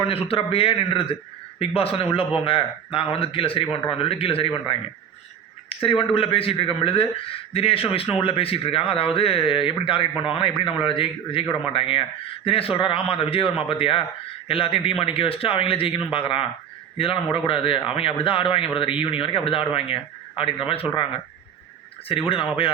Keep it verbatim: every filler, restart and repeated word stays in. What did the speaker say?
கொஞ்சம் சுற்றுறப்பயே நின்றுது. Big pass வந்து உள்ளே போங்க, நாங்கள் வந்து கீழே சரி பண்ணுறோம்னு சொல்லிட்டு கீழே சரி பண்ணுறாங்க. சரி வந்துட்டு உள்ளே பேசிகிட்டு இருக்கும் பொழுது தினேஷும் விஷ்ணு உள்ளே பேசிகிட்டு இருக்காங்க. அதாவது எப்படி டார்கெட் பண்ணுவாங்கன்னா, எப்படி நம்மளோட ஜெய் ஜெயிக்க விட மாட்டாங்க. தினேஷ் சொல்கிறார், ஆமாம் அந்த விஜய்வர்மா பற்றியா எல்லாத்தையும் டீமாக நிற்க வச்சுட்டு அவங்களே ஜெயிக்கணும்னு பார்க்குறான், இதெல்லாம் நம்ம விடக்கூடாது, அவங்க அப்படி தான் ஆடுவாங்க பிரதர், ஈவினிங் வரைக்கும் அப்படி தான் ஆடுவாங்க அப்படின்ற மாதிரி சொல்கிறாங்க. சரி விடு, நம்ம போய்.